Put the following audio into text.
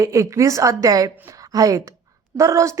21 अध्याय आहेत. दररोज.